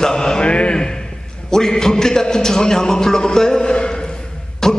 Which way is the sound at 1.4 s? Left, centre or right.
Centre.